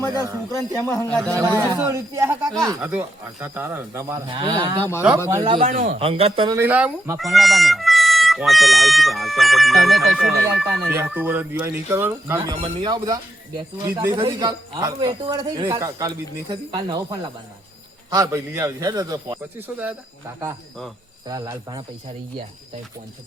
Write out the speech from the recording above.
છોકરાને તેમાં હંગાત 200 રૂપિયા હે કાકા. હા તો અડધા તારા, અડધા મારા. ના, અડધા મારા. ફોન લાવવાનો. હંગાત તને નહીં લાવ્યો હું? માં ફોન લાવવાનો. કોણ તો લાવીશું, પણ હાલ તો આપણે તમે કશું લઈ આવતા નહીં. બેસતું વરસ દિવાળી નહીં કરવાનું? કાલ મહેમાન નહીં આવો બધા? બેસતું બીજ નહીં થતી કાલ? હા, બેસતું વરસ થઈ ગયું. એને કાલ બીજ નહીં થતી? કાલ નવો ફોન લાવવાનો. હા ભાઈ, લઈ આવજે. હેડ તો ફોન. 2500 આયા હતા. કાકા, હા. પેલા લાલભાના પૈસા રહી ગયા, તમે 500.